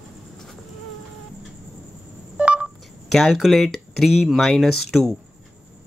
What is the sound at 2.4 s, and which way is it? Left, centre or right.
Telephone dialing, right.